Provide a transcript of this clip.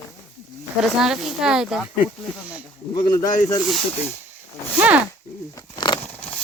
खरं सांगा की काय आहे तर. बघ ना, डाळीसारखं होतंय. हा.